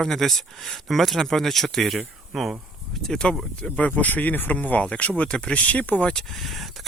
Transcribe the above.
Десь, ну, метр, напевне, 4. Ну, і то, бо що її не формували. Якщо будете прищіпувати, така.